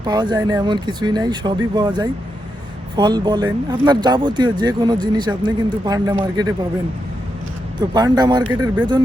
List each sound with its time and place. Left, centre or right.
0.0 s speech: centre
7.8 s speech: centre